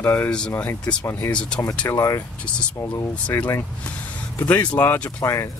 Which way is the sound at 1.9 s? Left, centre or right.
Left.